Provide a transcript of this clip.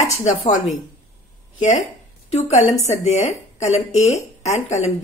Match the following. Here two columns are there, column A and column B.